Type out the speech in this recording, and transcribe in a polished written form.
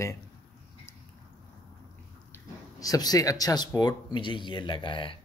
सबसे अच्छा स्पॉट मुझे ये लगा है।